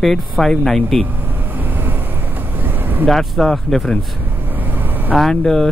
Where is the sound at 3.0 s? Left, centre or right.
Centre.